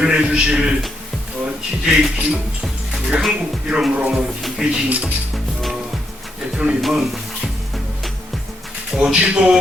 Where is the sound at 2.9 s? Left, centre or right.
Centre.